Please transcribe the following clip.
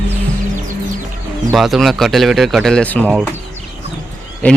బాత్రూంలో కట్టెలు పెట్టారు, కట్టెలు తెస్తున్నాం మావాడు.